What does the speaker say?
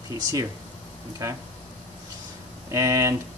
Piece here, okay? And